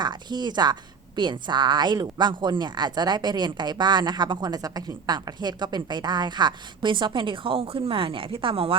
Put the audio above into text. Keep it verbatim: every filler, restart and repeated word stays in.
าสที่จะเปลี่ยนสายหรือบางคนเนี่ยอาจจะได้ไปเรียนไกลบ้านนะคะ บางคนอาจจะไปถึงต่างประเทศก็เป็นไปได้ค่ะ Queen of Pentacles ขึ้นมาเนี่ยพี่ตามองว่า